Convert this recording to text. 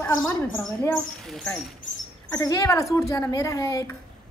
अलमारी में पड़ा हुआ है, ले आओ। अच्छा ये वाला सूट जो है ना मेरा है एक।